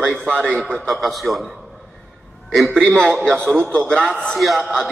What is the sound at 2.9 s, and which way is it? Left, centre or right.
A man's voice, centre.